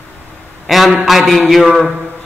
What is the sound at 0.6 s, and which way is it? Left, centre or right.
A man's voice, centre.